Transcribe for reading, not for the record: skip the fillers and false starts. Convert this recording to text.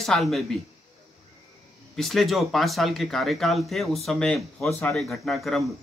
साल में भी पिछले जो 5 साल के कार्यकाल थे उस समय बहुत सारे घटनाक्रम।